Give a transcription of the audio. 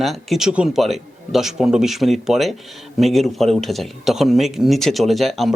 কিছুক্ষণ পরে 10, 15, 20 মিনিট পরে মেঘের উপরে উঠে যায়, তখন মেঘ নিচে চলে যায়। আমরা।